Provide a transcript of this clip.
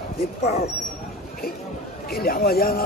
你包给2块钱啊。